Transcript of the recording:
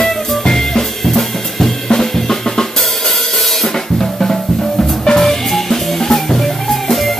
(no speech)